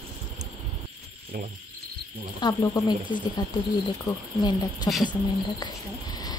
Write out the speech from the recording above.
आप लोगों को मैं एक चीज़ दिखाती हूँ, ये देखो मेंढक, छोटा सा मेंढक।